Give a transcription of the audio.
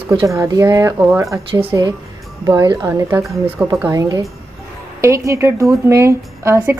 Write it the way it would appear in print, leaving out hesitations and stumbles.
इसको चढ़ा दिया है और अच्छे से बॉयल आने तक हम इसको पकाएंगे। 1 लीटर दूध में 6